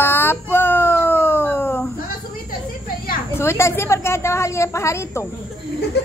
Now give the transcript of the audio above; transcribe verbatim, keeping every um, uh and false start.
Guapo. Solo subiste el zipper ya. Subiste el zipper que se te va a salir el pajarito.